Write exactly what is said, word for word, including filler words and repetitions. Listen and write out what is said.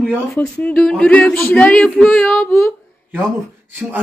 Bu ya. Kafasını döndürüyor, bir şeyler yapıyor ya bu. Yağmur şimdi.